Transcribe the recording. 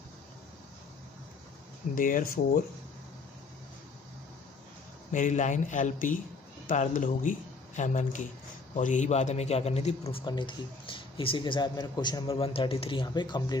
Therefore मेरी line LP parallel होगी MN की। और यही बात हमें क्या करनी थी, प्रूफ करनी थी। इसी के साथ मेरा क्वेश्चन नंबर 133 यहाँ पे कंप्लीट।